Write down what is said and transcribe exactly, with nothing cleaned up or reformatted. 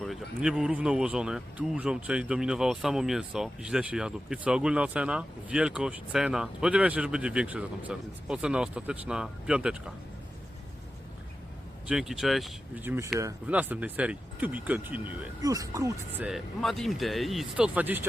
Powiedział. Nie był równo ułożony, dużą część dominowało samo mięso i źle się jadło. I co, ogólna ocena? Wielkość, cena. Spodziewałem się, że będzie większy za tą cenę. Więc ocena ostateczna, piąteczka. Dzięki, cześć. Widzimy się w następnej serii. To be continued. Już wkrótce Madim Day i sto dwadzieścia.